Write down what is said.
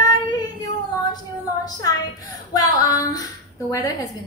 New launch time. Well, the weather has been